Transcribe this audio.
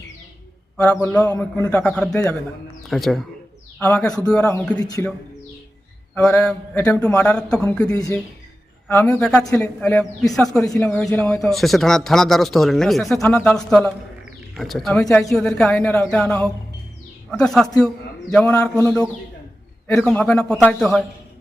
ওরা বললো আমি কোনো টাকা ফেরত দেওয়া যাবে না। আচ্ছা। আমাকে শুধু ওরা হুমকি দিচ্ছিল, আবার অ্যাটেম্প টু মার্ডারের তো হুমকি দিয়েছে। আমিও বেকার ছেলে, তাহলে বিশ্বাস করেছিলাম, ভেবেছিলাম হয়তো। শেষে থানার দ্বারস্থ হলেন নাকি? শেষে থানার দ্বারস্থ হলাম। আচ্ছা আচ্ছা। আমি চাইছি ওদেরকে আইনের আওতায় আনা হোক, ওদের শাস্তি হোক, যেমন আর কোনো লোক এরকমভাবে না প্রতারিত হয়।